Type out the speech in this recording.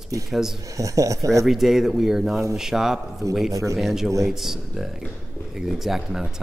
Because for every day that we are not in the shop, the wait for a banjo waits the exact amount of time.